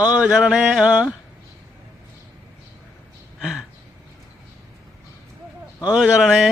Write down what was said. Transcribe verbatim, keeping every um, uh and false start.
어, 잘하네. 어. 어, 잘하네.